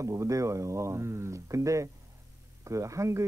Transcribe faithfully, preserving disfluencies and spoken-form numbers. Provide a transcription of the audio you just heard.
못 외워요. 음. 근데 그 한글.